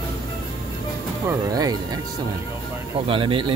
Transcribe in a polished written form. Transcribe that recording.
All right, excellent. Hold on, let me.